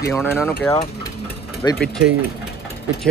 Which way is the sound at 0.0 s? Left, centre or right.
Centre.